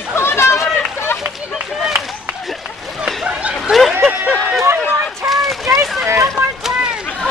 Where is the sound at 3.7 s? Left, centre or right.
Centre.